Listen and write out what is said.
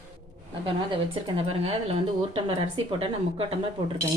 அப்புறம் அதை வச்சுருக்கேன். இந்த பாருங்கள், அதில் வந்து ஒரு டம்ளர் அரிசி போட்டால் நான் 3/4 டம்ளர் போட்டிருக்கேன்.